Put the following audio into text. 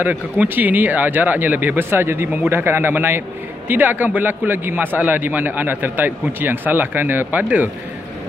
Kekunci ini jaraknya lebih besar, jadi memudahkan anda menaip. Tidak akan berlaku lagi masalah di mana anda tertaip kunci yang salah kerana pada